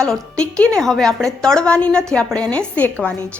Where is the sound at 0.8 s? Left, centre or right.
Centre.